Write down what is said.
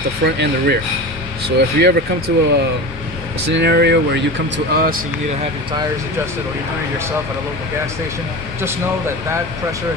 The front and the rear. So if you ever come to a scenario where you come to us and you need to have your tires adjusted, or you're doing it yourself at a local gas station, just know that that pressure